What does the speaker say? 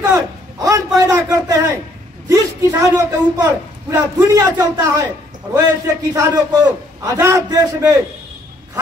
अन्न पैदा करते हैं, जिस किसानों के ऊपर पूरा दुनिया चलता है, और वैसे किसानों को आजाद देश में।